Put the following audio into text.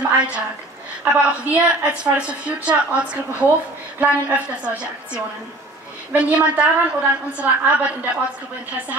Alltag. Aber auch wir als Fridays for Future Ortsgruppe Hof planen öfter solche Aktionen. Wenn jemand daran oder an unserer Arbeit in der Ortsgruppe Interesse